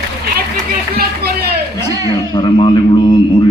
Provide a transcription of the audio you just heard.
ಸರಮಾಲೆಗಳು 100.